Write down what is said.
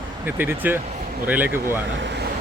ഇനി തിരിച്ച് മുറിയിലേക്ക് പോവാണ്.